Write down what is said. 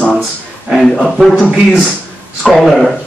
And a Portuguese scholar,